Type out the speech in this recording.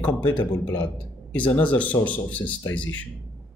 Incompatible blood is another source of sensitization.